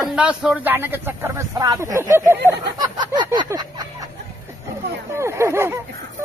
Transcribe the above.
भंडासुर जाने के चक्कर में शराब।